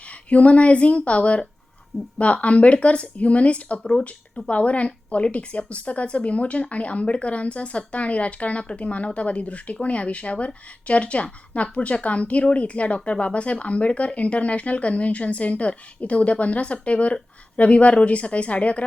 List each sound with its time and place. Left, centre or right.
0.3 s a woman's voice: left